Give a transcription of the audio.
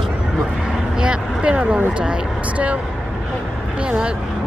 Yeah, been a long day. Still, you know,